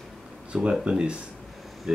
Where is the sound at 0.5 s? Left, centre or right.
Centre.